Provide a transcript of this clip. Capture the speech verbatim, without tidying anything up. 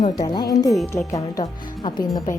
ഇങ്ങോട്ടല്ല, എന്റെ വീട്ടിലേക്കാണ് കേട്ടോ. അപ്പോൾ ഇന്നിപ്പോൾ.